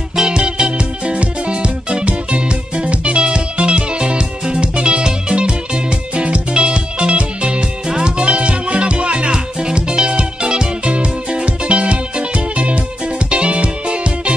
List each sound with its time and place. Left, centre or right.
0.1 s music: centre